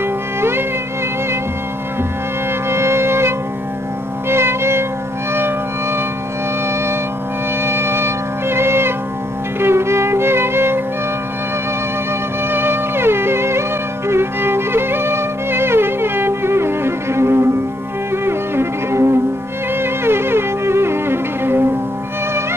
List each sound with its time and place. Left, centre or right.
0.4 s music: right
2.7 s music: right
7.6 s music: right
12.4 s music: right